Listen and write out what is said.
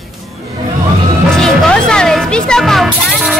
Chicos, ¿habéis visto a Paula?